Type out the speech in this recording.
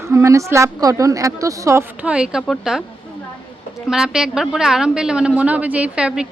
মানে slab cotton, এত soft হয় এই কাপড়টা, মানে আপনি একবার পরে আরাম পেলে মানে মনে হবে যে এই ফ্যাব্রিক।